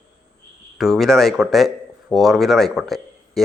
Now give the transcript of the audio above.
Two wheeler ആയിക്കോട്ടെ, four wheeler ആയിക്കോട്ടെ.